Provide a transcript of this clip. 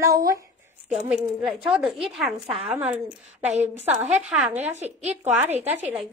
Lâu ấy, kiểu mình lại chốt được ít hàng xả mà lại sợ hết hàng ấy các chị, ít quá thì các chị lại.